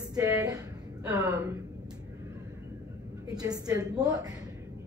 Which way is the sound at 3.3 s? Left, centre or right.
Centre.